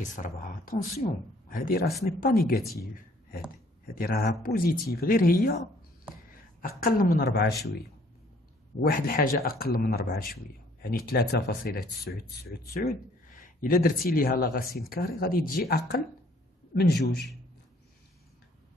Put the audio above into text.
4. Attention، هادي راه ce n'est pas négatif، هادي راها positive، غير هي أقل من 4 شوية. واحد الحاجة أقل من 4 شوية، يعني 3.999، إلا درتي ليها la racine carrée غادي تجي أقل من 2.